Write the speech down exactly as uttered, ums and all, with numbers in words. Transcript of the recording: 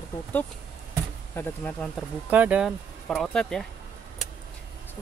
Tertutup, ada teman-teman terbuka dan power outlet ya.